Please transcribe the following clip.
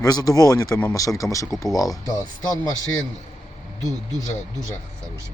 Ви задоволені тими машинками, що купували? Да, стан машин дуже, дуже хороший.